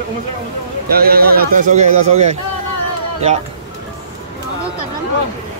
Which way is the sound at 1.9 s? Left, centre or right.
Right.